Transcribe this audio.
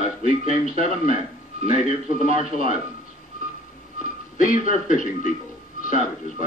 Last week came 7 men, natives of the Marshall Islands. These are fishing people, savages by